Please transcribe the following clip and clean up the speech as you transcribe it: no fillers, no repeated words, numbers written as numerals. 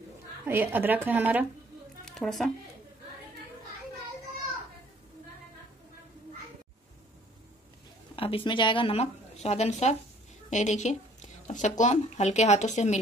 ये अदरक है हमारा थोड़ा सा। अब इसमें जाएगा नमक स्वाद अनुसार। ये देखिए, अब सबको हम हल्के हाथों से मिला।